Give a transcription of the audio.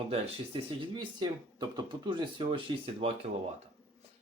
Модель 6200, тобто потужність всього 6,2 кВт.